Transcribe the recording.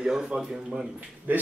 Your fucking money. This.